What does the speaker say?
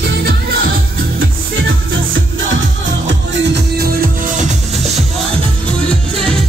Kenara, pistin ortasında oynuyorum. Şu anda kulüpte.